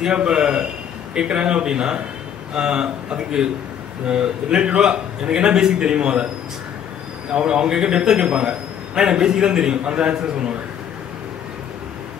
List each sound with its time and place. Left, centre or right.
0.0 s a man's voice: right
7.3 s a man's voice: right